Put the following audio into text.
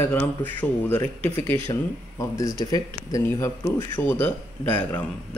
Diagram to show the rectification of this defect, then you have to show the diagram.